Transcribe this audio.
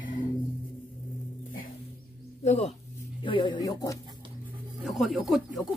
요거, 요꽃.